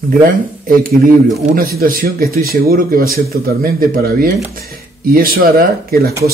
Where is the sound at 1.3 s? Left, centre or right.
Right.